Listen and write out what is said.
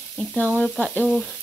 Então eu